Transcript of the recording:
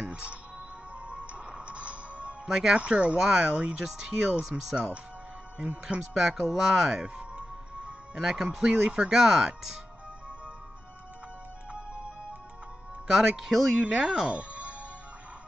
Like, after a while, he just heals himself and comes back alive. And I completely forgot. Gotta kill you now.